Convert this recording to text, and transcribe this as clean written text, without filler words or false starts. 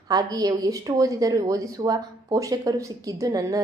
ಹಾಗೆಯೇ ಎಷ್ಟು ಓದಿದರೂ ಓದಿಸುವ ಪೋಷಕರು ಸಿಕ್ಕಿದ್ದು ನನ್ನ.